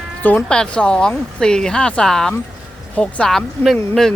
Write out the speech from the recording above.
082 453 6311